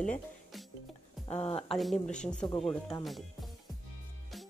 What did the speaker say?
അതിന്റെ ഇംപ്രഷൻസൊക്കെ കൊടുത്താൽ മതി.